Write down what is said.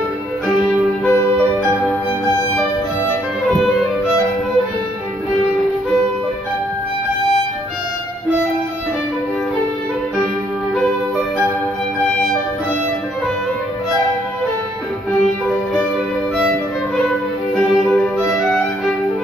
(no speech)